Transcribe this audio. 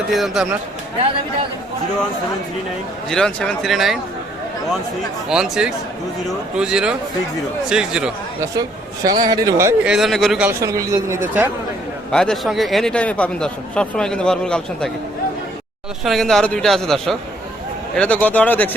দিয়ে দেন তো আপনার। 01739। 01739। 16। 16। 20। 20। 60। 60। দর্শক, সোনাহাটির ভাই এই ধরনের গরু কালেকশনগুলি যদি নিতে চান, ভাইদের সঙ্গে এনি টাইমে পাবেন দর্শক। সবসময় কিন্তু ভরপুর কালেকশন থাকে। কালেকশনে কিন্তু আরও দুইটা আছে দর্শক। এটা তো গত হাটেও দেখছি।